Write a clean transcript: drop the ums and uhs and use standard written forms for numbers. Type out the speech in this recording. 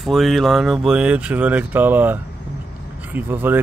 Foi lá no banheiro, deixa eu ver onde é que tá lá. Acho que foi fazer.